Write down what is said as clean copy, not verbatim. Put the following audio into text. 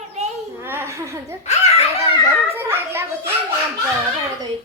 હા, જો, એને તારે જરૂર છે ને એટલે આપણે કેમ એમ કરે. અટાણે તો.